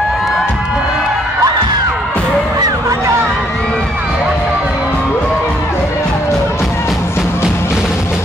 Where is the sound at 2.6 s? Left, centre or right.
Right.